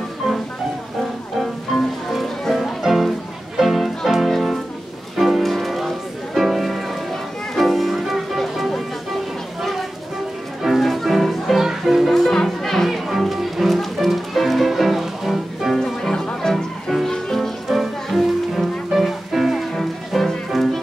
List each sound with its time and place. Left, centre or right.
1.4 s music: centre
12.1 s music: centre
12.9 s music: centre
15.8 s music: centre
17.6 s music: centre